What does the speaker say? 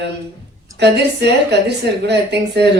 Kathir sir கூட I think sir.